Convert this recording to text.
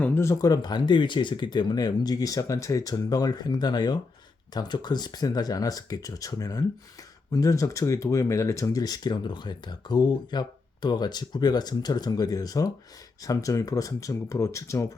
운전석과는 반대 위치에 있었기 때문에 움직이기 시작한 차의 전방을 횡단하여 당초 큰 스피드는 나지 않았었겠죠. 처음에는 운전석 측의 도에 매달려 정지를 시키려고 노력하였다. 그 후 약도와 같이 구배가 점차로 증가되어서 3.2%, 3.9%, 7.5%,